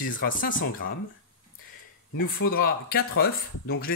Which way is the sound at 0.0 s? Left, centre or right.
Left.